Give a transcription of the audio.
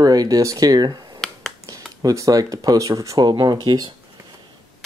Blu-ray disc here. Looks like the poster for 12 Monkeys.